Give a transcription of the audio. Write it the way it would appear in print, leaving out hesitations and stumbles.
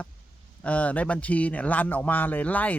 ในบัญชีเนี่ยรันออกมาเลยไล่